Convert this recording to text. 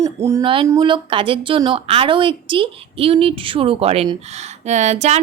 উন্নয়নমূলক কাজের জন্য আরও একটি ইউনিট শুরু করেন, যার।